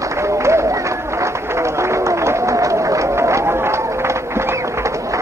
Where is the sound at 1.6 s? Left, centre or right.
Right.